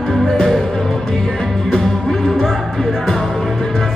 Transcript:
Red, or me and you, we can work it out.